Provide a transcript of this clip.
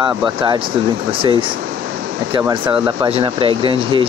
Boa tarde, tudo bem com vocês? Aqui é o Marcelo da página Praia Grande.